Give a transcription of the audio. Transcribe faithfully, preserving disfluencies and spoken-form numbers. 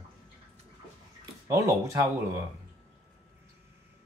我老抽㗎咯喎。